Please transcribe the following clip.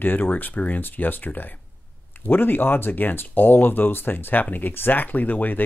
Did or experienced yesterday? What are the odds against all of those things happening exactly the way they